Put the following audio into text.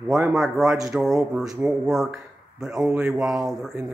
Why my garage door openers won't work, but only while they're in the